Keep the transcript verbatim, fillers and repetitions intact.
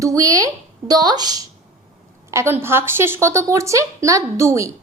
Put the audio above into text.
দুয়ে দশ। এখন ভাগশেষ কত পড়ছে না দুই।